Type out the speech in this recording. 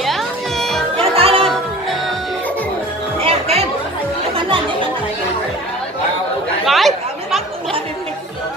Giơ tay lên. Nè, Ken. Mạnh lên, mạnh lên. Rồi. Bắt.